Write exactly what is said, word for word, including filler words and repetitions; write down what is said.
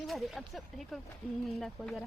भारी. असं हे करू, हम्म, दाखवा जरा.